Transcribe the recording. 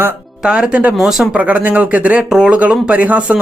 താരത്തിന്റെ മോശം പ്രകടനങ്ങൾക്കെതിരെ ട്രോളുകളും പരിഹാസങ്ങളും.